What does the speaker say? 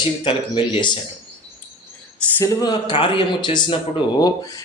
జీవితాలకు మేలు చేశాడు. సిలువ కార్యము చేసినప్పుడు.